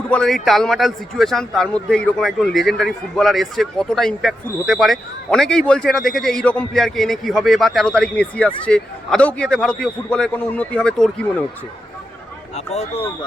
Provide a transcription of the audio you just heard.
ফুটবলের এই টালমাটাল সিচুয়েশান, তার মধ্যে এইরকম একজন লেজেন্ডারি ফুটবলার এসছে, কতটা ইম্প্যাক্টফুল হতে পারে? অনেকেই বলছে এটা দেখে যে এইরকম প্লেয়ারকে এনে কি হবে, বা 13 তারিখ মেসি আসছে, আদৌ কি এতে ভারতীয় ফুটবলের কোনো উন্নতি হবে? তোর কি মনে হচ্ছে? আপাতত।